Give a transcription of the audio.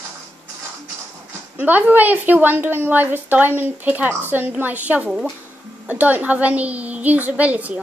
And by the way, if you're wondering why this diamond pickaxe and my shovel don't have any usability.